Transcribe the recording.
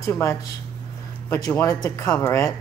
Too much, but you want it to cover it.